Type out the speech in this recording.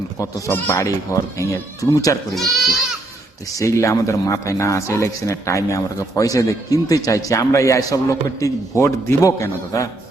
কত সব বাড়ি ঘর ভেঙে চুরমুচার করে দিচ্ছে। তো সেইগুলো আমাদের মাথায় না আসে। ইলেকশনের টাইমে আমাকে পয়সা দিয়ে কিনতে চাইছে, আমরা এই সব লোককে ঠিক ভোট দিব কেন দাদা?